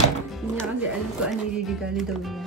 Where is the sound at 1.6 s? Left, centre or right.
Centre.